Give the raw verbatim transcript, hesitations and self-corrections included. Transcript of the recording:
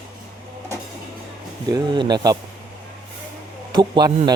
เด้อนะครับ ทุกวันนะ